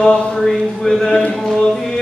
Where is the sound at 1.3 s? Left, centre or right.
Centre.